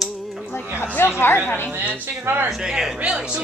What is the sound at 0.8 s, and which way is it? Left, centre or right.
Speech, left.